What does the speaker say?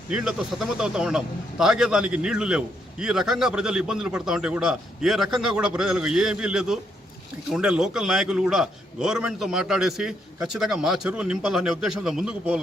నీళ్లతో సతమతమవుతూ ఉన్నాం. తాగేదానికి నీళ్లు లేవు. ఈ రకంగా ప్రజలు ఇబ్బందులు పడుతూ ఉంటే కూడా ఏ రకంగా కూడా ప్రజలకు ఏమీ లేదు. ఇక్కడ ఉండే లోకల్ నాయకులు కూడా గవర్నమెంట్తో మాట్లాడేసి ఖచ్చితంగా మా చెరువు నింపాలనే ఉద్దేశంతో ముందుకు పోవాలి.